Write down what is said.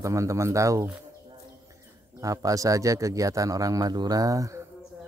Teman-teman tahu apa saja kegiatan orang Madura.